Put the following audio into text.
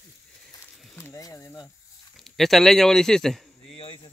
Leña, ¿no? ¿Esta leña vos la hiciste? Sí, yo hice.